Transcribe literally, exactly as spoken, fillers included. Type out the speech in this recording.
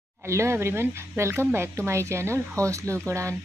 Hello everyone, welcome back to my channel हौसलों की उड़ान।